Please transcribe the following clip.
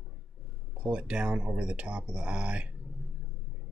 Pull it down over the top of the eye.